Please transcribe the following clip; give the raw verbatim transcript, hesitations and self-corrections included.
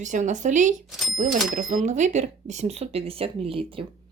У нас олій, купила від "Розумний вибір" вісімсот п'ятдесят мілілітрів.